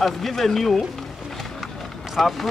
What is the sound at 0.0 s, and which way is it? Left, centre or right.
Speech, centre.